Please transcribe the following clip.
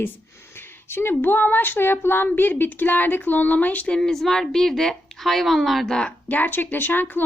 Şimdi bu amaçla yapılan bir bitkilerde klonlama işlemimiz var. Bir de hayvanlarda gerçekleşen klonlama.